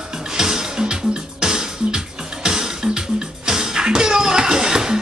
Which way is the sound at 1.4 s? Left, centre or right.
Right.